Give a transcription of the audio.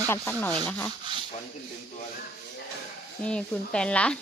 กันสักหน่อยนะคะ ควันขึ้นเต็มตัวเลย นี่คุณแฟนร้าน